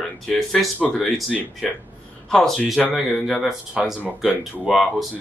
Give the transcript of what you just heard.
人贴 Facebook 的一支影片，好奇一下那个人家在传什么梗图啊，或是。